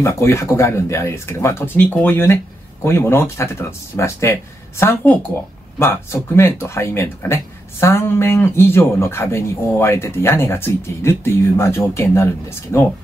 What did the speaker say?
今こういう箱があるんであれですけど、まあ土地にこういうね、こういう物置建てたとしまして、3方向、まあ側面と背面とかね、3面以上の壁に覆われてて屋根がついているっていう、まあ条件になるんですけど、